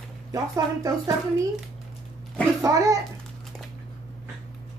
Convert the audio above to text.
Y'all saw him throw stuff at me? You saw that?